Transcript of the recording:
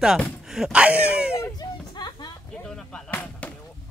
¡Ay! Una palabra.